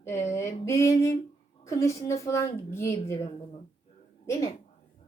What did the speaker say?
Birinin kılıçında falan giyebilirim bunu. Değil mi?